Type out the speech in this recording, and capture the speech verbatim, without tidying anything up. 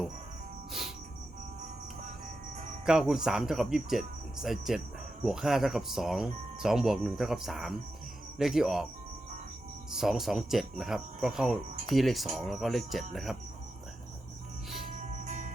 เก้าคูณสามเท่ากับยี่สิบเจ็ดใส่เจ็ดบวกห้าเท่ากับสอง สองบวกหนึ่งเท่ากับสาม เลขที่ออก สอง สอง เจ็ด นะครับ ก็เข้าที่เลข สอง แล้วก็เลข เจ็ด นะครับ